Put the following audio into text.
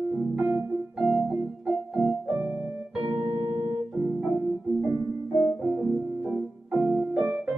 (no speech)